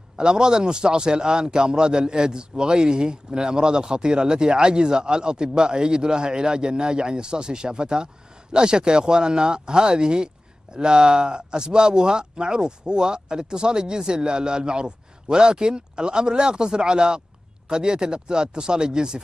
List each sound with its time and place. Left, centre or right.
0.2 s a man's voice: right